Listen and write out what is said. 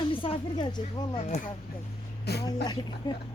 Misafir gelecek vallahi misafir gelecek. Manyak.